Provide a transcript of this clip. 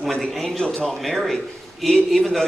When the angel told Mary, even though